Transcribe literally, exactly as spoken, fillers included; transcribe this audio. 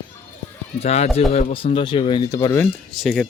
যা যেভাবে পছন্দ সেভাবে নিতে পারবেন। সেক্ষেত্রে।